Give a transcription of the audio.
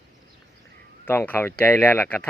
ต้องเข้าใจแล้วล่ะก็ท